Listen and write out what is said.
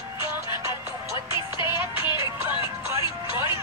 I do what they say I can't. They call me Cardi, Cardi.